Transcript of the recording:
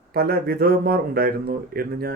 പല വിധവമാർ ഉണ്ടായിരുന്നു എന്ന് ഞാൻ.